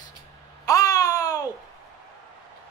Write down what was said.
Oh!